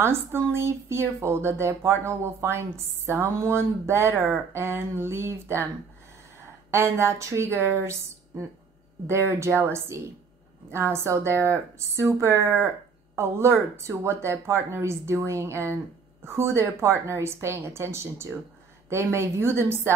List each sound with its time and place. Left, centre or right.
0.0 s speech: right
6.7 s speech: right